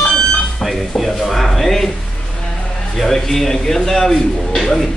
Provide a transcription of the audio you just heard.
Hay que ir a trabajar, ¿eh? Y a ver quién anda vivo, ¿vale?